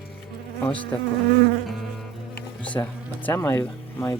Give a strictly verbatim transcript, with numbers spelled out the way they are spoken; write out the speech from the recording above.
Ось тако. Все. Оце має, має.